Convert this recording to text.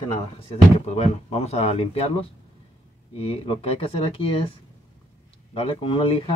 Que nada, así es de que pues bueno, vamos a limpiarlos. Y lo que hay que hacer aquí es darle con una lija.